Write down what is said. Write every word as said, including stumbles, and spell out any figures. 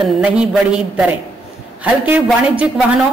नहीं बढ़ी दरें। हल्के वाणिज्यिक वाहनों।